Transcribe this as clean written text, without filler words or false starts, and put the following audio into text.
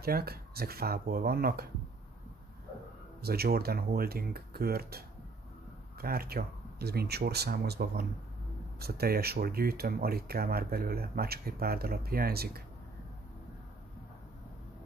Ezek fából vannak. Ez a Jordan Holding Kört kártya, ez mind sorszámozva van. Ezt a teljes sort gyűjtöm, alig kell már belőle, már csak egy pár darab hiányzik.